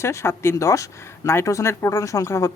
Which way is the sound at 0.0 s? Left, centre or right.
Left.